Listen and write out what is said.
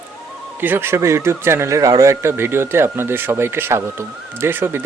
কৃষক সেবা ইউটিউব চ্যানেলের আরও একটা ভিডিওতে আপনাদের সবাইকে স্বাগতম। দেশ ও বিদেশ।